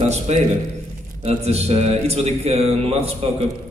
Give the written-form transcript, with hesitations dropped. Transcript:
Gaan spelen. Dat is iets wat ik normaal gesproken.